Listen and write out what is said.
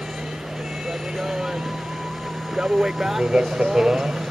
Double wake back. Rywek Topola.